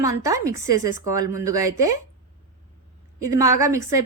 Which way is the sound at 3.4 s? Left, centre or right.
Centre.